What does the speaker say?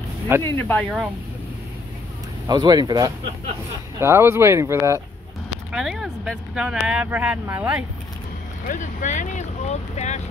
You need to buy your own. I was waiting for that. I was waiting for that. I think that's the best donut I ever had in my life. This is Granny's Old Fashioned.